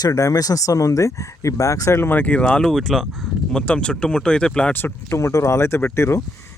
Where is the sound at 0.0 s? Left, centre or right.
Left.